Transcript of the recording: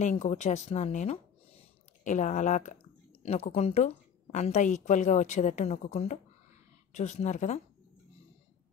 ఇంకొకటి చేస్తున్నాను నేను. ఇలా అలా నొక్కుంటూ అంతా ఈక్వల్గా వచ్చేటట్టు నొక్కుంటూ చూస్తున్నారు కదా.